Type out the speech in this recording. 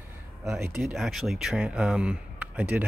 I did actually I did